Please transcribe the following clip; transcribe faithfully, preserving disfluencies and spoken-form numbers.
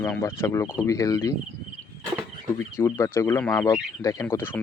এবং বাচ্চাগুলো খুবই হেলদি, খুবই কিউট বাচ্চাগুলো। মা বাপ দেখেন কত সুন্দর।